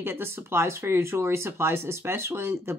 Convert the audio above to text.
Get the supplies for your jewelry supplies, especially the